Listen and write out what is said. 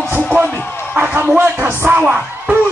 Mfukoni, akamweka sawa.